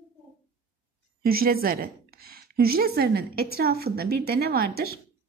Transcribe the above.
Hücre zarı. Hücre zarının etrafında bir de ne vardır?